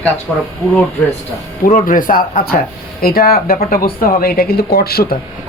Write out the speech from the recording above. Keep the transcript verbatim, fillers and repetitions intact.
কাজ করা পুরো ড্রেসটা। পুরো ড্রেস। আচ্ছা, এটা ব্যাপারটা বুঝতে হবে, এটা কিন্তু কট সুতা।